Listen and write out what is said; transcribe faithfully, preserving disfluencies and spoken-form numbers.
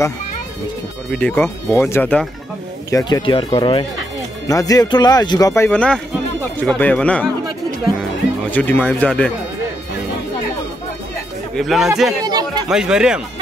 और भी देखो बहुत ज़्यादा क्या क्या तैयार कर रहा है। नाजी एक तो ला जुगा पाई बना जुगा पाई बना जो दिमाग जादे एबला नाजे माइस बारे।